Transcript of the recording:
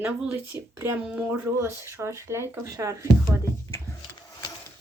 На вулиці прям мороз, що аж лялька в шарфі ходить.